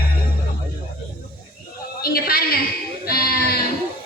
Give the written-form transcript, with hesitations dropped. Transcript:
இங்க பாருங்க.